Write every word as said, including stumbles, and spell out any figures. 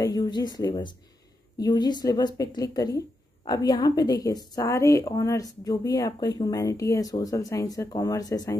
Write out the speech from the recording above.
U G syllabus, U G syllabus पे click करिए। अब यहाँ पे देखिए सारे ऑनर्स जो भी है आपका, ह्यूमैनिटी है, सोशल साइंस है, कॉमर्स है, साइंस।